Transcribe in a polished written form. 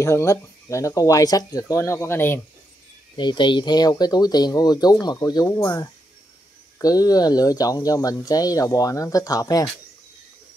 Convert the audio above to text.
Hơn ít, rồi nó có quai sách, rồi nó có cái niềng. Thì tùy theo cái túi tiền của cô chú mà cô chú cứ lựa chọn cho mình cái đầu bò nó thích hợp ha.